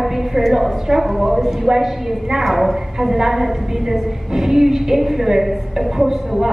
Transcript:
Been through a lot of struggle, but obviously where she is now has allowed her to be this huge influence across the world.